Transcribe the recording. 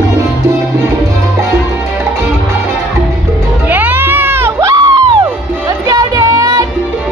Yeah! Woo! Let's go, Dad!